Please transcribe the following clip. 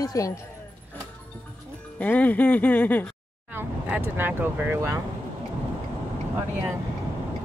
You think? Well, that did not go very well. Claudia.